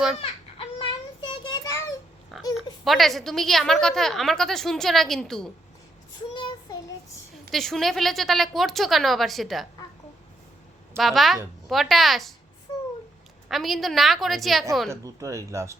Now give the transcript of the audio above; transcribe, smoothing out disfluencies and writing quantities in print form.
মানুষ এঁকে দাও। পটাশ, তুমি কি আমার কথা শুনছো না কিন্তু? শুনে ফেলেছি। তো শুনে ফেলেছো, তাহলে করছো কেন আবার সেটা? আঁকো। বাবা, পটাশ, ফুল। আমি কিন্তু না করেছি এখন। একটা দুটো, এই লাস্ট।